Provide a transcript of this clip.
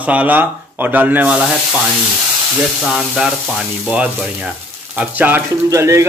मसाला और डालने वाला है पानी, ये शानदार पानी, बहुत बढ़िया। अब 4 ठुल्लू डलेगा।